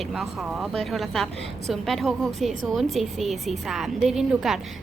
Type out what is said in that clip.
มข เบอร์โทรศัพท์ 0866404443 ดื้อดิ้นดูกัด